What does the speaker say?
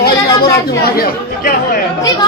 क्या हुआ है?